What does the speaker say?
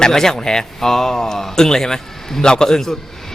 แต่ไม่ใช่ของแท้ อ๋อ อึ้งเลยใช่ไหมเราก็อึ้ง สุด